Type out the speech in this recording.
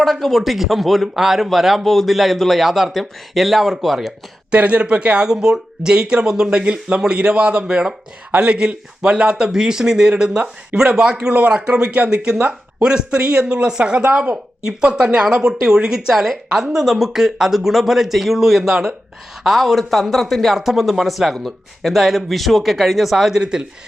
പടക്ക് പൊട്ടിക്കാൻ പോലും ആരും വരാൻ പോകുന്നില്ല എന്നുള്ള യാഥാർത്ഥ്യം എല്ലാവർക്കും അറിയാം. തെരഞ്ഞെടുപ്പൊക്കെ ആകുമ്പോൾ ജയിക്കണമെന്നുണ്ടെങ്കിൽ നമ്മൾ ഇരവാദം വേണം, അല്ലെങ്കിൽ വല്ലാത്ത ഭീഷണി നേരിടുന്ന, ഇവിടെ ബാക്കിയുള്ളവർ ആക്രമിക്കാൻ നിൽക്കുന്ന ഒരു സ്ത്രീ എന്നുള്ള സഹതാപം ഇപ്പം തന്നെ അണപൊട്ടി ഒഴുകിച്ചാലേ അന്ന് നമുക്ക് അത് ഗുണഫലം ചെയ്യുള്ളൂ എന്നാണ് ആ ഒരു തന്ത്രത്തിന്റെ അർത്ഥമെന്ന് മനസ്സിലാകുന്നു. എന്തായാലും വിഷുവൊക്കെ കഴിഞ്ഞ സാഹചര്യത്തിൽ